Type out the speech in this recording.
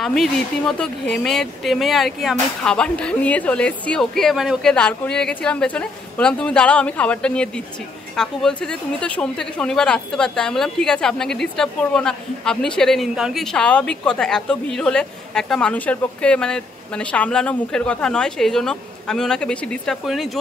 আমি রীতিমতো ঘেমে টেমে আর কি আমি খাবারটা নিয়ে চলে এসেছি। ওকে দাঁড় করিয়ে রেখেছিলাম পেছনে, বললাম তুমি দাঁড়াও আমি খাবারটা নিয়ে দিচ্ছি। কাকু বলছে যে তুমি তো সোম থেকে শনিবার আসতে পারতে। আমি বললাম ঠিক আছে, আপনাকে ডিস্টার্ব করবো না, আপনি সেরে নিন। কারণ কি স্বাভাবিক কথা, এত ভিড় হলে একটা মানুষের পক্ষে মানে সামলানো মুখের কথা নয়, সেই জন্য আমি ওনাকে বেশি ডিস্টার্ব করিনি।